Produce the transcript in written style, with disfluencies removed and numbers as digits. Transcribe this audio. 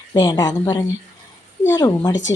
വേണ്ടാന്നും പറഞ്ഞ് ഞാൻ റൂം അടച്ച്.